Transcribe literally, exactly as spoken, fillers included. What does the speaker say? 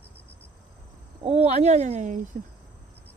어, 아니, 아니, 아니, 아니.